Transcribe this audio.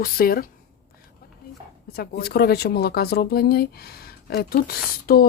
Сир. Із коров'ячого молока зроблений. Тут 100.